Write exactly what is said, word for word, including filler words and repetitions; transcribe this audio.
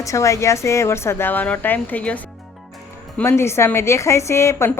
છવાઈ ગયા છે, વરસાદ આવવાનો ટાઈમ થઈ ગયો છે. મંદિર સામે દેખાય છે પણ.